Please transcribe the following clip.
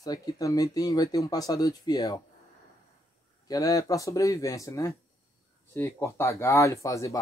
Isso aqui também vai ter um passador de fiel. Que ela é para sobrevivência, né? Você cortar galho, fazer